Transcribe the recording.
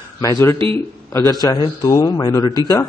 Majority अगर चाहे तो माइनॉरिटी का।